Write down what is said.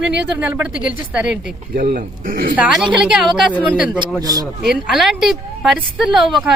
నియోజకవర్గం నిలబడితే గెలిచిస్తారేంటి? స్థానికులకే అవకాశం ఉంటుంది. అలాంటి పరిస్థితుల్లో ఒక